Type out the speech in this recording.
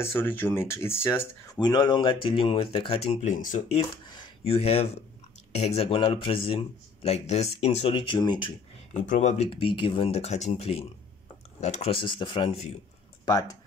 Solid geometry. It's just we're no longer dealing with the cutting plane. So if you have a hexagonal prism like this in solid geometry, you'll probably be given the cutting plane that crosses the front view. But